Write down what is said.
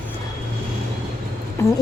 Ang